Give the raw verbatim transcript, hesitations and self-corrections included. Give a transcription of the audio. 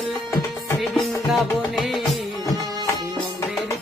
শ্রী বৃন্দাবনে। শ্রীনন্দের।